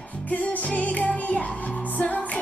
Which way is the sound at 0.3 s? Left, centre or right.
Left.